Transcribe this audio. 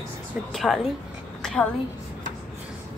Kelly, Kelly.